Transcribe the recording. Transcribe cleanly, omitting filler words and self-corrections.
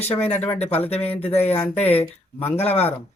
విశేషమైనటువంటి ఫలితం ఏంటిది అంటే మంగళవారం.